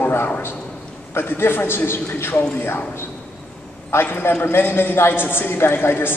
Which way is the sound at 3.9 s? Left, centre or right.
Left.